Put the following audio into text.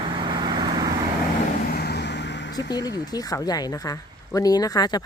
คลิปนี้เราอยู่ที่เขาใหญ่นะคะ วันนี้นะคะจะ